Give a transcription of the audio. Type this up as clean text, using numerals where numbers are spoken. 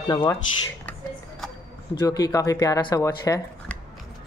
अपना वॉच, जो कि काफ़ी प्यारा सा वॉच है।